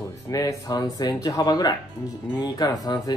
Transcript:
そうですね、3センチ幅ぐらい、2から3セン。